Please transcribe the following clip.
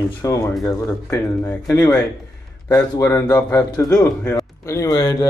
Oh my God, what a pain in the neck. Anyway, that's what I end up have to do. You know. Anyway,